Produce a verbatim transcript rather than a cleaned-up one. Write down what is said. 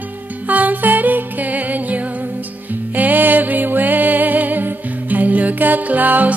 And fairy canyons everywhere. I look at clouds.